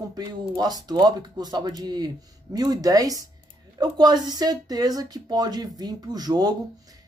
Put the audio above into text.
Comprei o Astrobe, que custava de 1010. Eu quase certeza que pode vir pro jogo.